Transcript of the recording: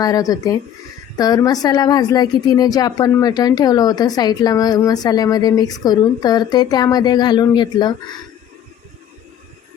मारत होते. तर मसाला भाजला की तिने जे आपण मटण ठेवलं होतं साईडला मसाल्यामध्ये मिक्स करून, तर ते त्यामध्ये घालून घेतलं.